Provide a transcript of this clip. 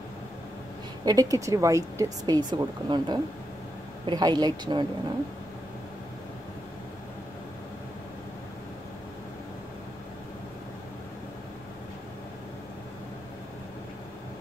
ഇടയ്ക്ക് ഇച്ചിരി white space കൊടുക്കുന്നുണ്ട്, ഒരു ഹൈലൈറ്റിന് വേണ്ടിയാണ്.